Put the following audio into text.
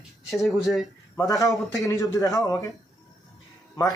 সেজে গুজে। মা দেখাও, উপর থেকে নিচ অব্দি দেখাও আমাকে। মা।